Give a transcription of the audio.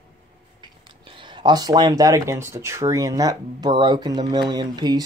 I slammed that against a tree and that broke into a million pieces.